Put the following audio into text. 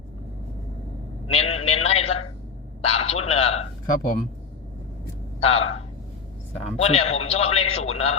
เน้นให้สักสามชุดนะครับ ครับผม ครับ สามชุด งวดเนี่ยผมชอบเลข0นะครับ